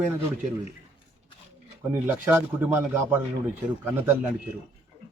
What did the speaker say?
అయినటువంటి చెరువు ఇది. కొన్ని లక్షలాది కుటుంబాలను కాపాడినటువంటి చెరువు, కన్నతల్లి లాంటి చెరువు.